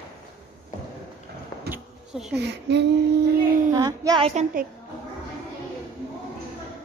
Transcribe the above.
Sashimi. Huh? Yeah, I can take.